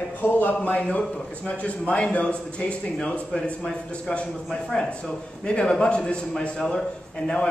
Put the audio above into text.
Pull up my notebook. It's not just my notes, the tasting notes, but it's my discussion with my friends. So maybe I have a bunch of this in my cellar, and now